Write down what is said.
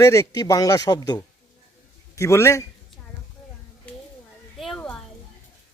একটি বাংলা শব্দ কি বললে? চার অক্ষর বাংলা, দেওয়াল। দেওয়াল।